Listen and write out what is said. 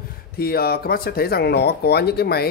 Thì các bác sẽ thấy rằng nó có những cái máy.